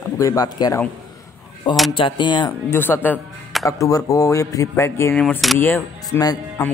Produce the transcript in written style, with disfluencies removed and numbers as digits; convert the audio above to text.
आपको ये बात कह रहा हूँ। और हम चाहते हैं जो 7 अक्टूबर को ये फ्री फायर की एनिवर्सरी है, उसमें हम।